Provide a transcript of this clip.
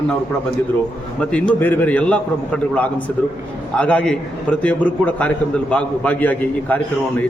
ಅವರು ಕೂಡ ಬಂದಿದ್ದರು ಮತ್ತು ಇನ್ನೂ ಬೇರೆ ಬೇರೆ ಎಲ್ಲ ಕೂಡ ಮುಖಂಡರುಗಳು ಆಗಮಿಸಿದರು. ಹಾಗಾಗಿ ಪ್ರತಿಯೊಬ್ಬರು ಕೂಡ ಕಾರ್ಯಕ್ರಮದಲ್ಲಿ ಭಾಗಿಯಾಗಿ ಈ ಕಾರ್ಯಕ್ರಮವನ್ನು.